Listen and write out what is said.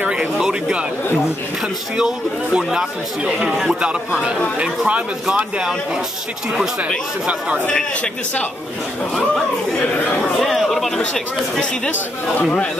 Carry a loaded gun, concealed or not concealed, without a permit. And crime has gone down 60% since that started. And check this out. Yeah, what about number 6? You see this?